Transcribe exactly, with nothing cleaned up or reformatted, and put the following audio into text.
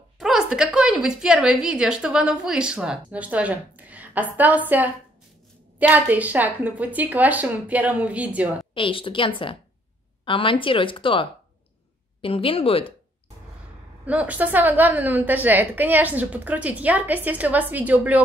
Просто какое-нибудь первое видео, чтобы оно вышло. Ну что же, остался пятый шаг на пути к вашему первому видео. Эй, штукенция, а монтировать кто? Пингвин будет? Ну, что самое главное на монтаже, это, конечно же, подкрутить яркость, если у вас видео блеклое.